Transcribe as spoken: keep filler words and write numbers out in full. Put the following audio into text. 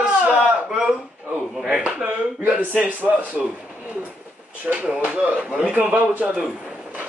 Slot, bro. Oh, my bad. We got the same slot, so. Tripping, what's up, bro? Let me come vibe with y'all, though.